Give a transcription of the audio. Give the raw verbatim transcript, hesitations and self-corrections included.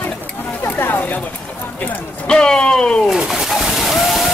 Goal!